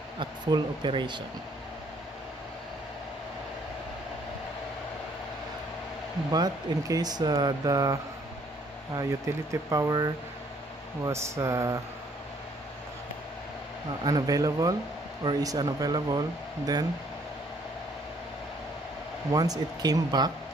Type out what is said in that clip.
at full operation. But in case the utility power was unavailable or is unavailable, then once it came back,